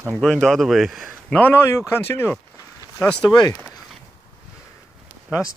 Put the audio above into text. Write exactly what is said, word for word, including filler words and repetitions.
I'm going the other way. No, no, you continue. That's the way. That's